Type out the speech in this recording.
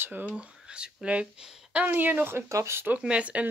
Zo, super leuk. En dan hier nog een kapstok met een